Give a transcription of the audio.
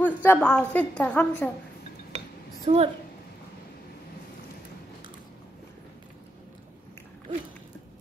7 6 5 صور.